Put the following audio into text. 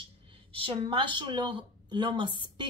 שמשהו לא מספיק.